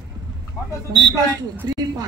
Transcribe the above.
1 + 2 3 point.